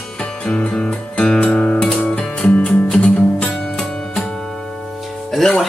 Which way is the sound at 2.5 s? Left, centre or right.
Left.